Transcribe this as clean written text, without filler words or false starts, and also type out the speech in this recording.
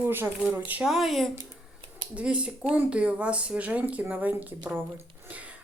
Дуже виручає. 2 секунди, і у вас свіженькі новенькі брови.